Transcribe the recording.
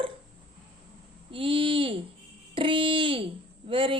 E, tree. Very.